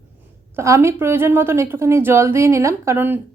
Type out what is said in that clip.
তো আমি প্রয়োজন মতন একটুখানি জল দিয়ে নিলাম, কারণ